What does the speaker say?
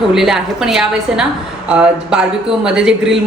ठेवलेलं आहे. पण यावेळेस आहे ना, बार्बिक्यूमध्ये जे ग्रिल.